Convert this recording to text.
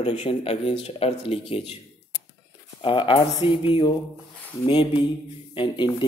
Protection against earth leakage. A RCBO may be an